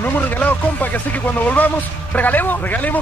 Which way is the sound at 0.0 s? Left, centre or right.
Left.